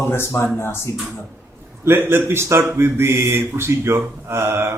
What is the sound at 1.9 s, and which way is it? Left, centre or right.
Speech, right.